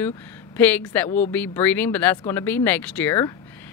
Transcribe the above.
Pigs that will be breeding, but that's going to be next year.